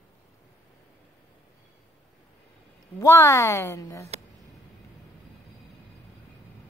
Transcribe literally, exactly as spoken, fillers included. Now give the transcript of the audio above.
One.